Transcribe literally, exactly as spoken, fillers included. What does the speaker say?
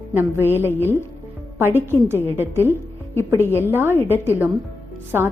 நம் வேலையில், படிக்கின்ற இடத்தில், இப்படி எல்லா இடத்திலும்.